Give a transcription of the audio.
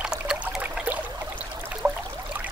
(no speech)